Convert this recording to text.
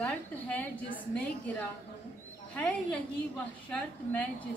गर्त है जिसमें गिरा हूँ, है यही वह शर्त मैं जिस।